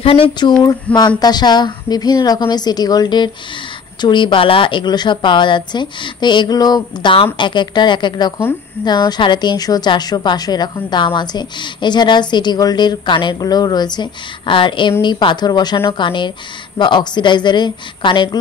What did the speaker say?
এখানে চূড়, মান্তাসা, বিভিন্ন রকমের সিটি গোল্ডের চুড়ি, বালা এগুলো সব পাওয়া যাচ্ছে। তো এগুলো দাম এক একটার এক এক রকম, 350, 400, 500 এরকম দাম আছে। এছাড়া সিটি গোল্ডের কানেরগুলোও রয়েছে, আর এমনি পাথর বসানো কানের বা অক্সিডাইজারের কানেরগুলো।